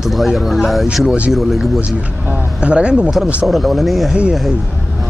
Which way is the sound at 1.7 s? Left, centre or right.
Centre.